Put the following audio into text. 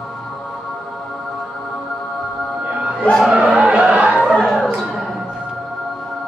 Listen.